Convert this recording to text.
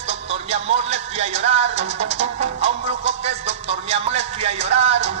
Doctor, mi amor, le fui a llorar. A un brujo que es doctor, mi amor, le fui a llorar.